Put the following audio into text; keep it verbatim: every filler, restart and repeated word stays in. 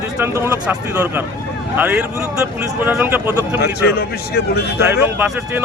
দৃষ্টান্তমূলক শাস্তি দরকার, আর এর বিরুদ্ধে পুলিশ প্রশাসনকে পদক্ষেপ নিতে হবে। অফিসকে বলে দিতে হবে। এবং বাসের চেন।